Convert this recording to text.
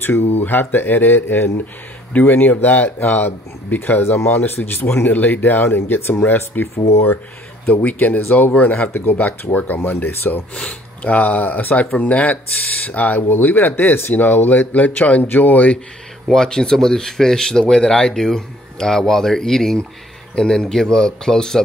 To have to edit and do any of that because I'm honestly just wanting to lay down and get some rest before the weekend is over and I have to go back to work on Monday. So aside from that, I will leave it at this. You know, let y'all enjoy watching some of these fish the way that I do while they're eating, and then give a close-up.